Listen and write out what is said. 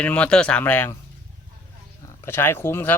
เป็นมอเตอร์3แรง ก็ใช้คุ้มครับ